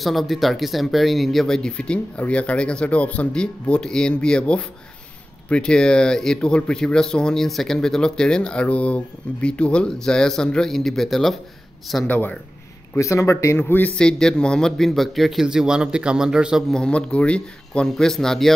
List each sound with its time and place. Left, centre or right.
0.0 s speech: centre
13.0 s a man's voice: left
13.6 s a man's voice: left
13.9 s speech: centre
15.4 s a man's voice: centre
16.7 s speech: centre